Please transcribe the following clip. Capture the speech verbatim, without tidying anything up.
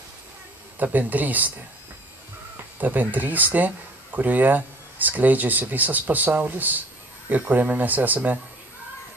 Ta bendrystė. Ta bendrystė, kurioje skleidžiasi visas pasaulis ir kuriame mes esame.